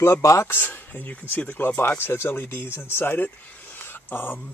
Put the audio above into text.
Glove box, and you can see the glove box has LEDs inside it.